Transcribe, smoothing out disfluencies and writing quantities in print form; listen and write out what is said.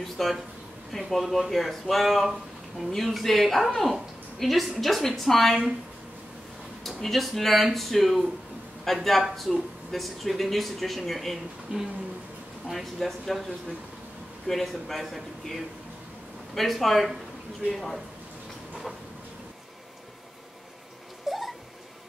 You start playing volleyball here as well, or music. I don't know. You just with time, you just learn to adapt to the new situation you're in. Honestly, that's just the greatest advice I could give. But it's hard. It's really hard.